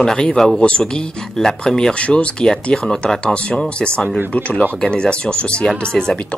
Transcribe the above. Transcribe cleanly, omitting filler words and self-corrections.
On arrive à Ourossogui, la première chose qui attire notre attention, c'est sans nul doute l'organisation sociale de ses habitants.